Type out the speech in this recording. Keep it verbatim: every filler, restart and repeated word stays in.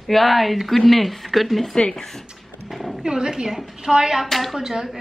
Guys, goodness, goodness sakes. ये मजे की है। सॉरी, आप को जल।